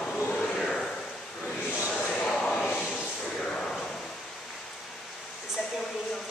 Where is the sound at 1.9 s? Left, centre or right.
Left.